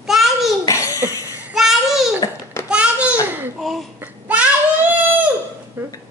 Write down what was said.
Daddy! Daddy! Daddy! Daddy!